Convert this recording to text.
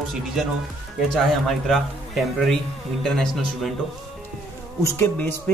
Citizen हो या चाहे हमारी तरह temporary international student हो, उसके बेस पे।